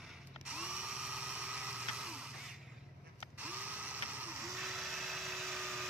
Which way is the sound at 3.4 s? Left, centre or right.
Right.